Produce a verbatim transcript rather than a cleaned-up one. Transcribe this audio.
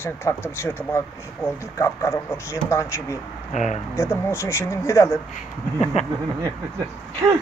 Taktım sırtıma, oldu kapkaranlık zindan gibi. He. Dedim olsun şimdi ne edelim?